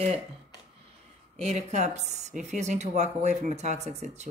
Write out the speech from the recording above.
Eight of Cups, refusing to walk away from a toxic situation.